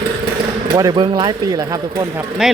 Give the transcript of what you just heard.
บ่ได้เบิ่งหลายปีแล้วครับทุกคนครับใน